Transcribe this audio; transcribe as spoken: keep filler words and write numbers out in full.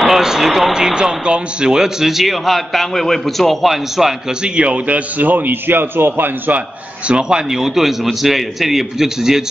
二十公斤重公尺，我就直接用它的单位，我也不做换算。可是有的时候你需要做换算，什么换牛顿什么之类的，这里也不就直接。